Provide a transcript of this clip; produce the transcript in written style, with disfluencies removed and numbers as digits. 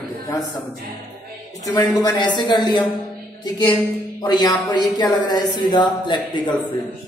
ध्यान से समझिए, इंस्ट्रूमेंट को मैंने ऐसे कर लिया, ठीक है, और यहाँ पर ये क्या लग रहा है, सीधा इलेक्ट्रिकल फील्ड।